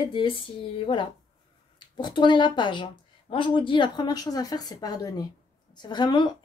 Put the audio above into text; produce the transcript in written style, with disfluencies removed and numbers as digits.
aider, si, voilà, pour tourner la page. Moi, je vous dis, la première chose à faire, c'est pardonner. C'est vraiment